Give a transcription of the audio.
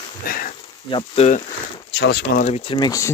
Yaptığı çalışmaları bitirmek için.